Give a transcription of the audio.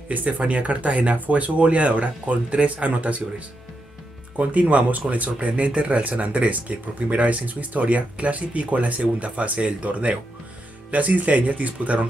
Estefanía Cartagena fue su goleadora con 3 anotaciones. Continuamos con el sorprendente Real San Andrés, que por primera vez en su historia clasificó a la segunda fase del torneo. Las isleñas disputaron